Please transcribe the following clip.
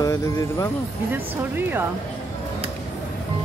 Öyle dedim ama. Bir de soruyor.